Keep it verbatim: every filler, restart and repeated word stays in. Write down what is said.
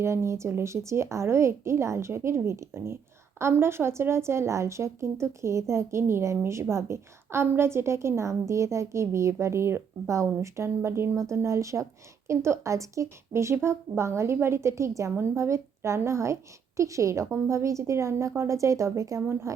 নিয়ে চলে এসেছি আরও একটি লাল শাকের ভিডিও নিয়ে। আমরা সচরাচর লাল শাক কিন্তু খেয়ে থাকি নিরামিষভাবে, আমরা যেটাকে নাম দিয়ে থাকি বিয়েবাড়ির বা অনুষ্ঠান বাড়ির মতো লাল শাক। কিন্তু আজকে বেশিরভাগ বাঙালি বাড়িতে ঠিক যেমনভাবে রান্না হয় ঠিক সেই রকমভাবেই যদি রান্না করা যায় তবে কেমন হয়।